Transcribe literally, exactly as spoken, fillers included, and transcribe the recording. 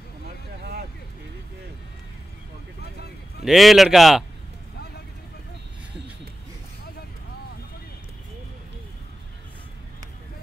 ए लड़का।